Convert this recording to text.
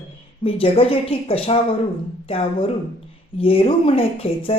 मी जगजेठी कशावरून त्यावरून येरू म्हणे खेचर.